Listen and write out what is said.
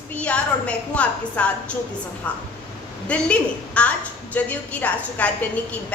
PR और मैं हूं आपके साथ ज्योति सिन्हा। दिल्ली में आज जदयू की राष्ट्रीय कार्यकारिणी की।